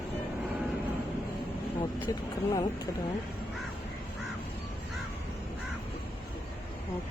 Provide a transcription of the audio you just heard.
முத்து இருக்குன்னு நினைக்கிறேன்.